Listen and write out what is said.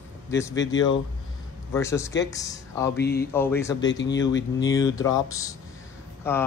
This video versus Kicks. I'll be always updating you with new drops.